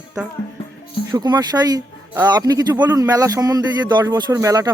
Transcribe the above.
সুকুমার সাই, আপনি কিছু বলুন মেলা সম্বন্ধে, যে 10 বছর মেলাটা।